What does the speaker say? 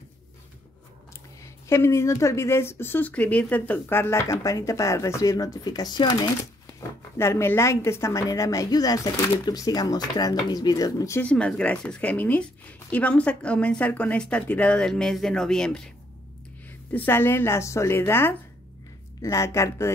Géminis, no te olvides suscribirte, tocar la campanita para recibir notificaciones, darme like, de esta manera me ayudas a que YouTube siga mostrando mis videos. Muchísimas gracias, Géminis. Y vamos a comenzar con esta tirada del mes de noviembre. Te sale la soledad, la carta de